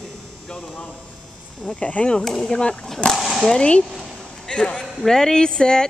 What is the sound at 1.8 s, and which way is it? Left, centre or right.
Speech, left.